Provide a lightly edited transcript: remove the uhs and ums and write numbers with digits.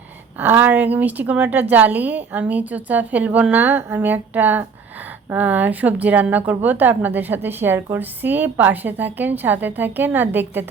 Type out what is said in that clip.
আর মিষ্টি কুমড়াটা জালি, আমি চোচা ফেলবো না, আমি একটা সবজি রান্না করব, তা আপনাদের সাথে শেয়ার করছি। পাশে থাকেন, সাথে থাকেন আর দেখতে।